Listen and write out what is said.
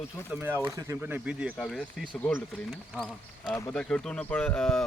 છું તમે આ ઓસિસ લિમિટેડની બીજી એક આવે સીસ ગોલ્ડ કરીને. હા હા. આ બધા ખેડૂતોને પણ.